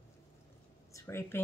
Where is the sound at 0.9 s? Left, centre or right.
Centre.